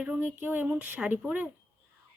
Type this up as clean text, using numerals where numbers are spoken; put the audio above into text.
রঙে কেউ এমন শাড়ি পরে?